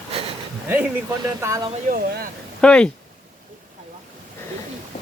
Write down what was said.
เฮ้ย มีคนเดินตามเรามาอยู่นะ เฮ้ย